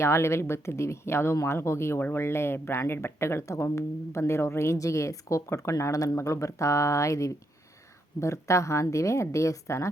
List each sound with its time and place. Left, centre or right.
0.0 s speech: left